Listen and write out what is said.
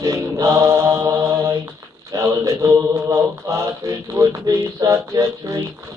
Night. Now a little old partridge would be such a treat.